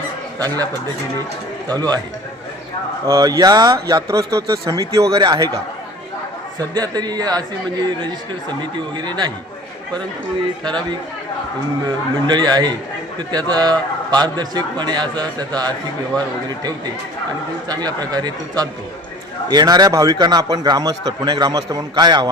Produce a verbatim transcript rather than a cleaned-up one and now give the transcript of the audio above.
चांगल्या पद्धतीने चालू आहे. अ, या यात्रोत्सवाचं समिती वगैरे आहे का? सध्या तरी अशी म्हणजे रजिस्टर समिती वगैरे नाही, परंतु ही ठराविक म- मंडळी आहे, तर त्याचा पारदर्शकपणे असा त्याचा आर्थिक व्यवहार वगैरे ठेवते आणि तो चांगल्या प्रकारे तो चालतो. येणाऱ्या भाविकांना आपण ग्रामस्थ, पुणे ग्रामस्थ म्हणून काय आव्हान?